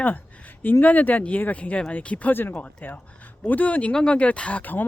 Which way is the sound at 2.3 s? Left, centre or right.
Left.